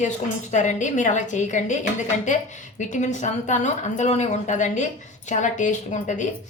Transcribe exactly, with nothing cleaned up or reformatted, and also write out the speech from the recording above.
చేసుకుని ఉంచుతారండి. మీరు అలా చేయకండి, ఎందుకంటే విటమిన్స్ అంతాను అందులోనే ఉంటుందండి. చాలా టేస్ట్గా ఉంటుంది.